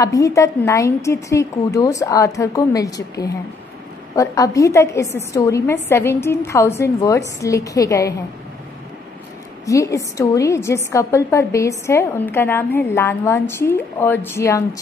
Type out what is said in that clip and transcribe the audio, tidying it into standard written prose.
अभी तक 93 kudos author को मिल चुके हैं और अभी तक इस स्टोरी में 17,000 वर्ड्स लिखे गए हैं। ये स्टोरी जिस कपल पर बेस्ड है उनका नाम है लानवांची और जियांग।